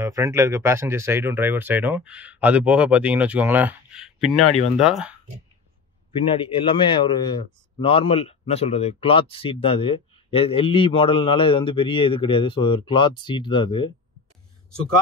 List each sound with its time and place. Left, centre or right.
0.0 s speech: centre
6.3 s a man's voice: centre